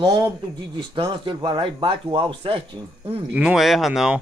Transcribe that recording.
Quilômetro de distância, ele vai lá e bate o alvo certinho. Um míssil. Não erra, não.